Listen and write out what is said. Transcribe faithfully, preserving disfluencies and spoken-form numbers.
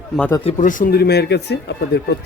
মাতা ত্রিপুরা সুন্দরী মায়ের কাছে আপনাদের।